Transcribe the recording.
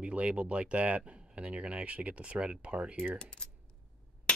Be labeled like that, and then you're going to actually get the threaded part here.